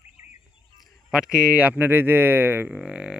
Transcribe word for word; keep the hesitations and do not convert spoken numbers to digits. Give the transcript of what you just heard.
পাট কি আপনার এই যে?